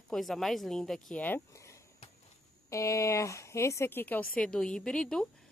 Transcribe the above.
Coisa mais linda que é. Esse aqui que é o cedo híbrido.